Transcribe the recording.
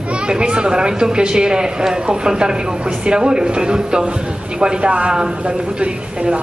Per me è stato veramente un piacere confrontarmi con questi lavori, oltretutto di qualità dal mio punto di vista elevata.